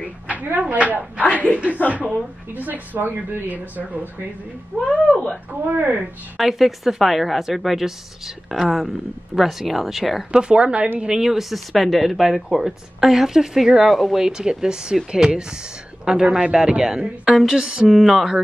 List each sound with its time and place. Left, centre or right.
0.6 s speech: right
1.2 s speech: left
2.5 s speech: right
3.0 s speech: right
4.8 s speech: left
5.5 s speech: right
6.3 s speech: centre
10.3 s speech: right
11.0 s speech: centre
11.2 s speech: centre
14.3 s speech: centre
16.9 s speech: centre
17.3 s speech: centre
17.6 s speech: centre